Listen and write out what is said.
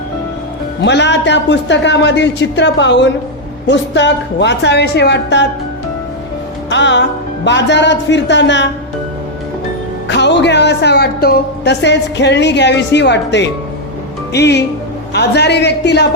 मला त्या पुस्तकामधील चित्र पाहून पुस्तक वाचावेसे वाटतात. आ बाजारात फिरताना खाऊ घ्यावासा वाटतो, तसेच खेळणी घ्यावीशी वाटते. ई आजारी व्यक्तीला.